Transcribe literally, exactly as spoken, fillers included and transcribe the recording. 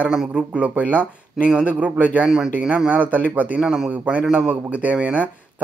நம்ம குரூப்புக்குள்ளே போயிடலாம். நீங்கள் வந்து குரூப்பில் ஜாயின் பண்ணிட்டீங்கன்னா மேலே தள்ளி பார்த்தீங்கன்னா நமக்கு பன்னிரெண்டாம் வகுப்புக்கு தேவையான.